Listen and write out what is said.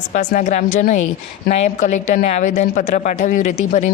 આસપાસના ગ્રામજનોએ નાયબ કલેક્ટરને આવેદનપત્ર પાઠવ્યું. રેતી ભરીને.